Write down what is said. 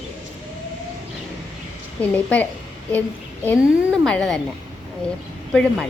പിന്നെ ഇപ്പം എന്നും മഴ തന്നെ, എപ്പോഴും മഴ.